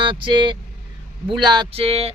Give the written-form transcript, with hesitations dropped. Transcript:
আছে, বুলা আছে।